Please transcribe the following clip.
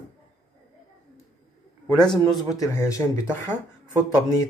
ولازم نظبط الهيشان بتاعها في التبنيط.